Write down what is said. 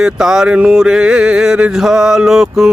তার নূরের ঝলক।